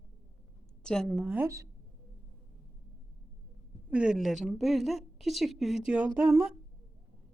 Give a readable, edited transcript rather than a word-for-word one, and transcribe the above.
Canlar. Modellerim böyle küçük bir video oldu ama.